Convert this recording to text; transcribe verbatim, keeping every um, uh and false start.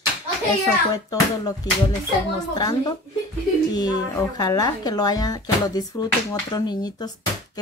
Eso fue todo lo que yo les estoy mostrando y ojalá que lo hayan, que lo disfruten otros niñitos.